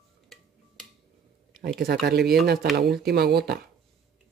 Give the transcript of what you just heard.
Hay que sacarle bien hasta la última gota.